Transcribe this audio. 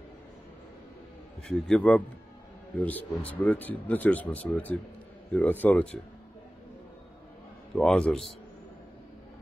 If you give up your responsibility, not your responsibility, your authority to others.